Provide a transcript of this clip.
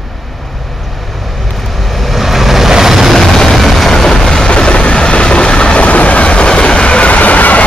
(no speech)